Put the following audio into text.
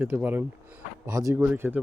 খেতে পারেন, ভাজি করে খেতে।